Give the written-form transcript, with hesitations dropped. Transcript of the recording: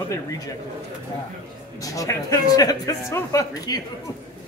They rejected it. Yeah. Jet pistol, fuck you.